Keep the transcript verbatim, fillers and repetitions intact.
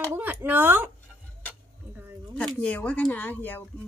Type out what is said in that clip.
Bún thịt nướng. Thịt nhiều quá cả nhà, giờ.